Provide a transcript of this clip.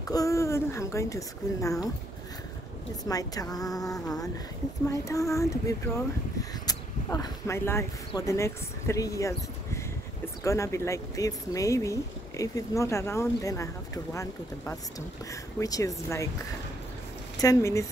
School. I'm going to school now. It's my turn. It's my turn to be bro. Oh, my life for the next 3 years is gonna be like this. Maybe if it's not around, then I have to run to the bus stop, which is like 10 minutes.